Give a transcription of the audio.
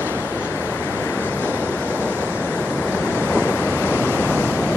(no speech)